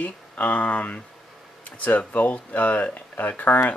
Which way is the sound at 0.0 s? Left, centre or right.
Left.